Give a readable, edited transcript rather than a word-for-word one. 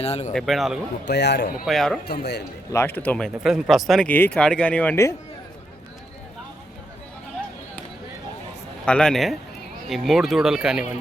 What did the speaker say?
74 36 36 98. Last 98. Friends, ప్రస్తుతానికి కాడి కానివ్వండి, అలానే ఈ మూడు దూడలు కానివ్వండి.